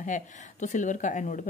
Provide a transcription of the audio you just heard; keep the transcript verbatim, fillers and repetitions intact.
है, तो सिल्वर का एनोड।